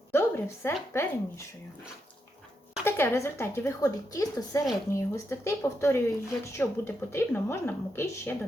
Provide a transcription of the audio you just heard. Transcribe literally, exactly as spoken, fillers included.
Добре все перемішую. Таке в результаті виходить тісто середньої густоти. Повторюю, якщо буде потрібно, можна муки ще додати.